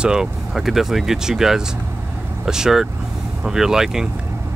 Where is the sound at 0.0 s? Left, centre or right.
Centre.